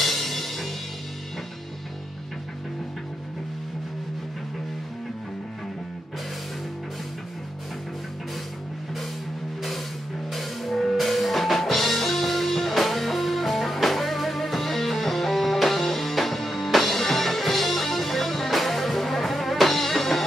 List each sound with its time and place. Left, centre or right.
0.0 s music: centre
10.3 s music: centre